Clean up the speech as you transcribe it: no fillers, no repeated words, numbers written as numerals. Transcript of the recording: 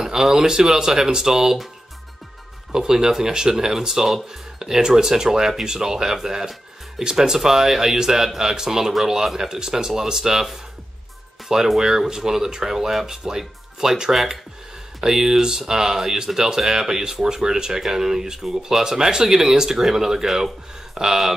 Let me see what else I have installed. Hopefully nothing I shouldn't have installed. Android Central app, you should all have that. Expensify, I use that because I'm on the road a lot and have to expense a lot of stuff. FlightAware, which is one of the travel apps. Flight Track, I use. I use the Delta app. I use Foursquare to check in, and I use Google Plus. I'm actually giving Instagram another go.